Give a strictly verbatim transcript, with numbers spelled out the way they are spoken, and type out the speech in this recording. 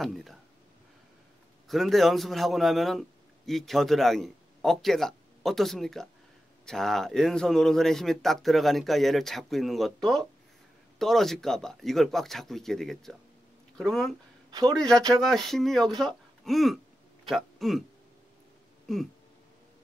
합니다. 그런데 연습을 하고 나면은 이 겨드랑이, 어깨가 어떻습니까? 자, 왼손 오른손에 힘이 딱 들어가니까 얘를 잡고 있는 것도 떨어질까봐 이걸 꽉 잡고 있게 되겠죠. 그러면 소리 자체가 힘이 여기서 음, 자, 음, 음.